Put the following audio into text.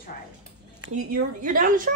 Try. You're down to try.